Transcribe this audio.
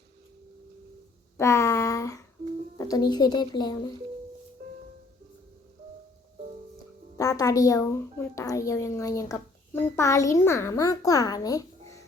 ปลาตัวนี้เคยได้ไปแล้วนะ ปลาตาเดียว มันตาเดียวยังไงยังกับ มันปลาลิ้นหมามากกว่าไหม